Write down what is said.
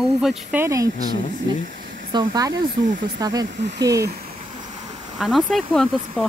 Uva diferente, né? São várias uvas, tá vendo? Porque há não sei quantas